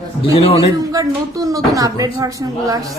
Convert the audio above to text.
ডিজাইনের অনেক ঝুমকার নতুন নতুন আপডেট ভার্সন গুলো আসছে।